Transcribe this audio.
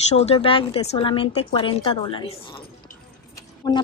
Shoulder bag de solamente $40. Una